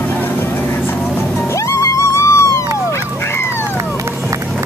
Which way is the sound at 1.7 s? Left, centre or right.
Left.